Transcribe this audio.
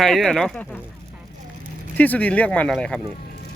ทยนี่แหละเนาะ ที่สุรินทร์เรียกมันอะไรครับนี่?